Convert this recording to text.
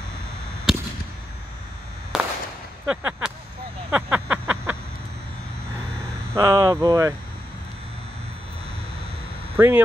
Oh boy. Premium.